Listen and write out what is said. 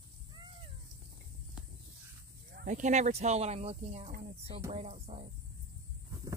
I can't ever tell what I'm looking at when it's so bright outside.